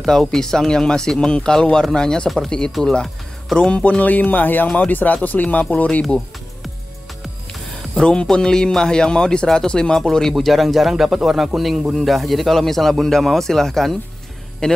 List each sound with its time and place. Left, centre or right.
0.0 s speech: centre; by 6.0 s left
7.9 s speech: centre
14.6 s speech: centre